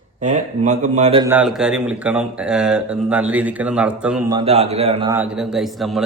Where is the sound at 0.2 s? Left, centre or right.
Right; by 4.4 s centre.